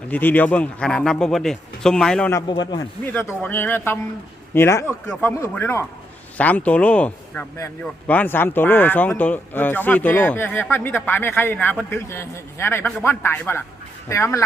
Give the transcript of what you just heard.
ที่เลี้ยวเบิ่งขนาดนับบ่เบิดเด้สมหมายเรานับบ่เบิดว่าหั่น มีแต่ตัวว่าไงแม่ตำ นี่ละ โอ้เกือบฝ่ามือพุ่นเลยเนาะ 3ตัวโล ครับแม่นอยู่ ประมาณ3ตัวโล2ตัว4ตัวโล แห่พันมีแต่ปลาแม่ไข่นะเพิ่นถึงแห่ได้มันก็บ่อนตายบ่ล่ะแต่ว่ามัน